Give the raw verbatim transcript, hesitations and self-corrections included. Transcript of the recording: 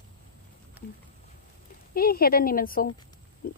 เอ๊ะเห็ดอันนี้มันทรง